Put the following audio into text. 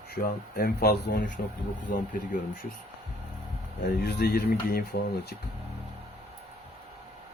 Şu an en fazla 13.9 amperi görmüşüz. Yani %20 gain falan açık.